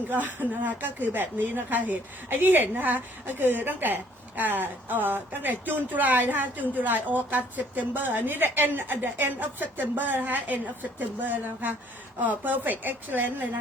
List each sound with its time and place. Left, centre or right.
0.1 s a woman's voice: right